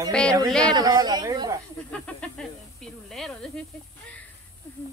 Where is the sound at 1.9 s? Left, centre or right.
Centre.